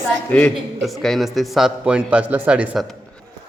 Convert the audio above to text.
ए, तसं काही नसते. 7.5ला 7.5.